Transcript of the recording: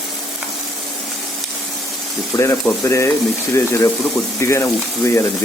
ఎప్పుడైనా కొబ్బరి మిక్సీ వేసేటప్పుడు కొద్దిగానే ఉప్పు వేయాలండి.